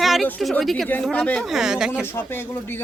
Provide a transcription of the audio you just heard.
হ্যাঁ, আরেকটু ওইদিকে ধরেন তো। হ্যাঁ, দেখেন। শপে এগুলো।